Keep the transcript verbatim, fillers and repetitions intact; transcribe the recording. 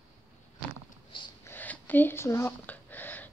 This rock.